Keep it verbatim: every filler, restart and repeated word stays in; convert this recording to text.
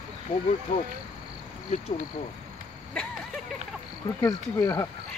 몸을 더 이쪽으로 더. 그렇게 해서 찍어야.